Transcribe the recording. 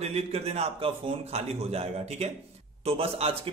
Delete कर देना, आपका फोन खाली हो जाएगा, ठीक है। तो बस आज के।